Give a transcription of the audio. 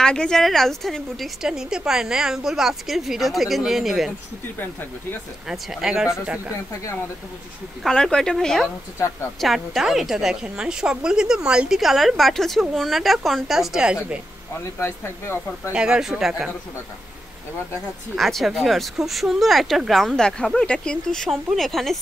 আগে যারা রাজস্থানী বুটিক্সটা নিতে পারেন নাই, আমি বলবো আজকের ভিডিও থেকে নিয়ে নেবেন। সুতির প্যান্ট থাকবে, ঠিক আছে? আচ্ছা, 1100 টাকা। প্যান্ট থাকে, আমাদেরটা হচ্ছে সুতি। কালার কয়টা ভাইয়া? কালার হচ্ছে চারটা। চারটা। এটা দেখেন, মানে সবগুলো কিন্তু multi colour, but হচ্ছে ওড়নাটা কন্ট্রাস্টে আসবে। অনলি প্রাইস থাকবে অফার প্রাইস 1100 টাকা। 1100 টাকা। এবার দেখাচ্ছি। আচ্ছা ভিউয়ার্স, খুব সুন্দর একটা গ্রাউন্ড দেখাবো। এটা কিন্তু সম্পূর্ণ এখানে।